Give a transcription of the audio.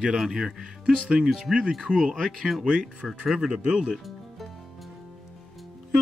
Get on here. This thing is really cool. I can't wait for Trevor to build it. And